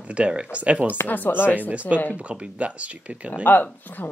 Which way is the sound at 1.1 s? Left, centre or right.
Left.